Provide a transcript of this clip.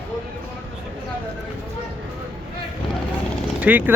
ঠিক।